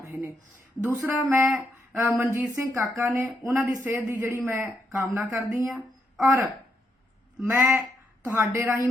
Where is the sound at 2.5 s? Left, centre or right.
Right.